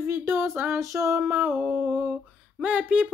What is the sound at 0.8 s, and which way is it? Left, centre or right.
Female singing, right.